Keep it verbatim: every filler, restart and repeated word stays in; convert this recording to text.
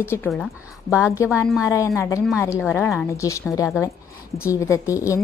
ട്ടുള്ള ഭാഗ്യവാന്മാരായ നടന്മാരിൽ ഒരാളാണ് ജിഷ്ണു രാഘവൻ. ജീവിതത്തെ.